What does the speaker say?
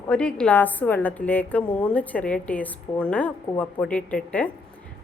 ഒരു ഗ്ലാസ് വെള്ളത്തിലേക്ക് 3 ചെറിയ ടീസ്പൂണ് കൂവപ്പൊടി ഇട്ടിട്ട്.